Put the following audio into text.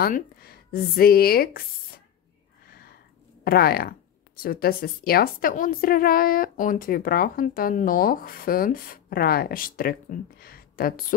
Dann 6 Reihen. So, das ist erste unsere Reihe und wir brauchen dann noch 5 Reihen stricken. Dazu.